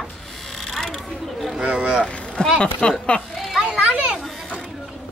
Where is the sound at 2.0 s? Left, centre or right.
Centre.